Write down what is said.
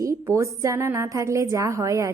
Post জানা না থাকলে যা হয় আর।